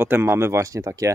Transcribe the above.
Potem mamy właśnie takie